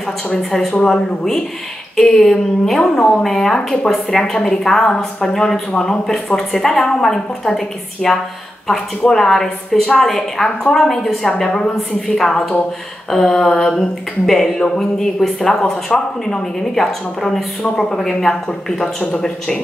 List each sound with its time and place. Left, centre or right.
0.4 s a woman's voice: centre
2.8 s a woman's voice: centre
3.2 s a woman's voice: centre